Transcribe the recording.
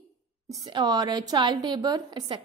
or child labor, etc.